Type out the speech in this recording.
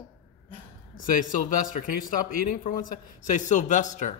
Say Sylvester. Can you stop eating for 1 second? Say Sylvester.